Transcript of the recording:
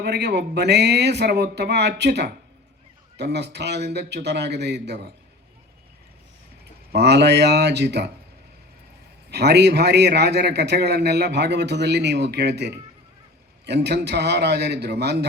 ಅವರಿಗೆ ಒಬ್ಬನೇ ಸರ್ವೋತ್ತಮ ಅಚ್ಯುತ, ತನ್ನ ಸ್ಥಾನದಿಂದ ಚ್ಯುತನಾಗದೇ ಇದ್ದವ. ಪಾಲಯಾಜಿತ. ಭಾರಿ ಭಾರಿ ರಾಜರ ಕಥೆಗಳನ್ನೆಲ್ಲ ಭಾಗವತದಲ್ಲಿ ನೀವು ಕೇಳ್ತೀರಿ. ಎಂಥೆಂತಹ ರಾಜರಿದ್ದರು.